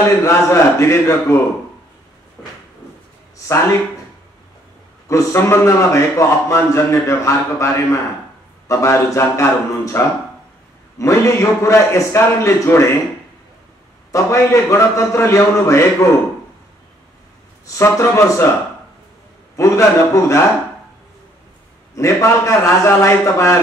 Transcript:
राजा वीरेन्द्रको शालिगको सम्बन्धमा भएको अपमानजन्य व्यवहारको बारेमा तपाईहरू जानकार हुनुहुन्छ। मैले यो कुरा यसकारणले जोडेँ, तपाईले गणतन्त्र ल्याउनु भएको 17 वर्ष पुग्दा नपुग्दा नेपालका राजालाई तपाईहरूले।